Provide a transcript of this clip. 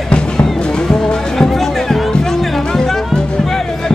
Al son de la banda.